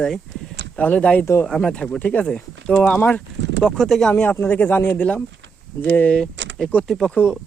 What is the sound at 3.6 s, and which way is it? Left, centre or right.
Speech, centre.